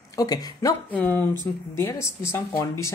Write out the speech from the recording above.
Okay, now there is some condition.